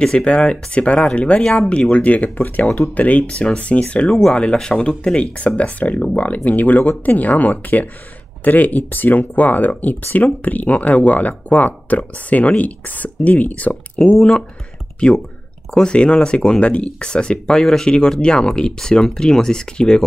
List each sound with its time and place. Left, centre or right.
0.0 s speech: centre
14.0 s speech: centre